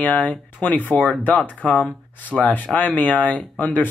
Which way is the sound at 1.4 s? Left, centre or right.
Centre.